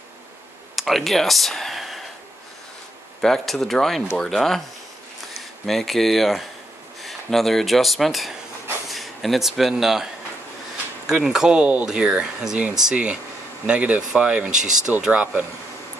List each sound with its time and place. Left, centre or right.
0.7 s speech: centre
3.2 s speech: centre
5.7 s speech: centre
11.1 s speech: centre